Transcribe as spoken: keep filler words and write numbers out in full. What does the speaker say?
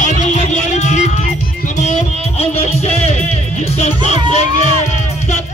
Kajal Raghwani, please come on on the stage, जिसका साथ देंगे।